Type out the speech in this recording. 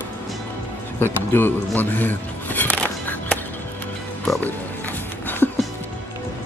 See if I can do it with one hand. Probably not.